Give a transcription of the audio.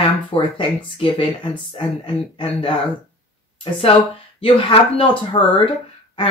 For Thanksgiving, and so you have not heard.